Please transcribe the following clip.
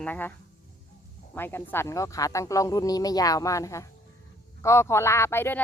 นะคะ ไม้กันสั่นก็ขาตั้งกล้องรุ่นนี้ไม่ยาวมากนะคะ ก็ขอลาไปด้วยนะ